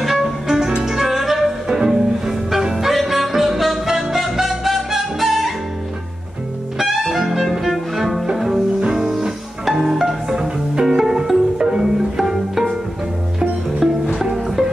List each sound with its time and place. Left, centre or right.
0.0 s music: centre
6.8 s music: centre
11.0 s music: centre
11.6 s pizzicato: centre
13.4 s music: centre
14.3 s music: centre